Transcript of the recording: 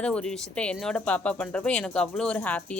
ஒரு விஷயத்த என்னோட பாப்பா பண்ணுறப்ப எனக்கு அவ்வளோ ஒரு ஹாப்பி.